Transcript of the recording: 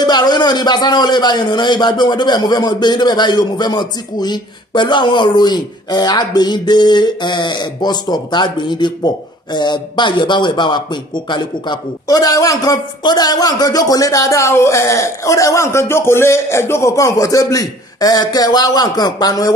Ibà àròyìn náà ní ibà sáná wọlé, ibà yànnàná, ibà gbé wọn débẹ̀. Mo fẹ́ mọ gbé yín débẹ̀ báyìí o, mo fẹ́ mọ tíkù yín pẹ̀lú àwọn òròyìn. Àgbè yín dé bus stop tá àgbè yín dé pọ̀ báyìí. Ẹ bá wẹ̀ bá wa pín kó kálé kó kákó. Ó dá ẹ wá nǹkan jókòó lé dáadáa o. Ó dá ẹ wá nǹkan jókòó lé, ẹ jókòó comfortably, ẹ kẹ́ ẹ wá wá nǹkan panu ẹ.